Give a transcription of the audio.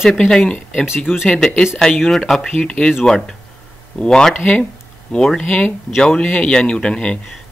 सबसे पहला MCQs है, the SI unit of heat is what? Watt है, वोल्ट है, जूल है या न्यूटन है?